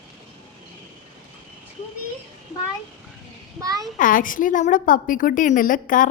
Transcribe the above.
Actually നമ്മുടെ പപ്പിക്കുട്ടി ഉണ്ടല്ലോ,